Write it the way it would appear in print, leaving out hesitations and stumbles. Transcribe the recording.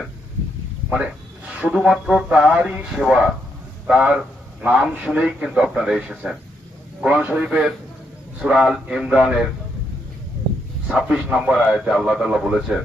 মানে শুধুমাত্র তারই সেবা, তার নাম শুনেই কিন্তু আপনারা এসেছেন। কোরআন শরীফের সূরা আল ইমরানের 26 নম্বর আয়াতে আল্লাহ তাআলা বলেছেন।